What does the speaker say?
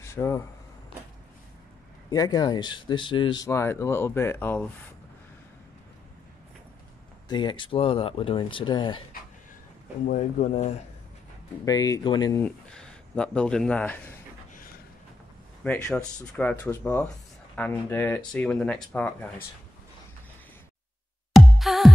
So, yeah guys, this is like a little bit of the explore that we're doing today, and we're gonna be going in that building there. Make sure to subscribe to us both, and see you in the next part, guys.